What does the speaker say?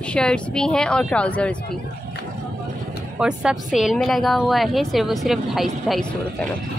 Shirts भी हैं और ट्राउज़र्स भी, और सब सेल में लगा हुआ है सिर्फ और सिर्फ 250 रुपये में।